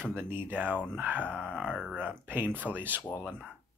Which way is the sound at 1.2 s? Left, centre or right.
Centre.